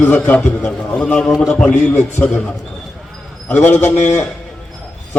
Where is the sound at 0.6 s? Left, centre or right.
Centre.